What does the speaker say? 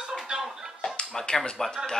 My camera's about to die.